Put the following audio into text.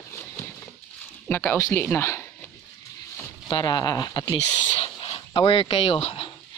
Nakausli na para at least aware kayo.